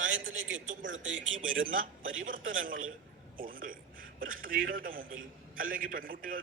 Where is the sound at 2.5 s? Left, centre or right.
Right.